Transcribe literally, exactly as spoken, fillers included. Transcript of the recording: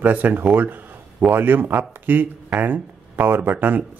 Press and hold volume up key and power button.